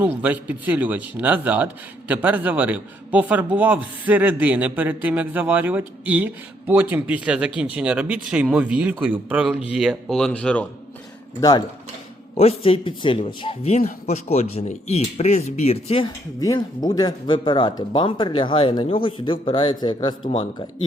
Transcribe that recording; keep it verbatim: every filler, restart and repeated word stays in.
Весь підсилювач назад, тепер заварив. Пофарбував з середини перед тим, як заварювати, і потім після закінчення робіт ще й мовількою прольє лонжерон. Далі. Ось цей підсилювач. Він пошкоджений. І при збірці він буде випирати. Бампер лягає на нього, сюди впирається якраз туманка. І